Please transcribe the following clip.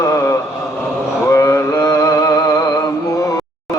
ولا.